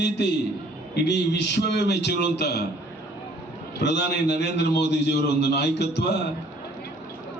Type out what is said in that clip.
ರೀತಿ ಇಡೀ ವಿಶ್ವವೇ ಮೆಚ್ಚಿರುವಂಥ ಪ್ರಧಾನಿ ನರೇಂದ್ರ ಮೋದಿಜಿಯವರ ಒಂದು ನಾಯಕತ್ವ.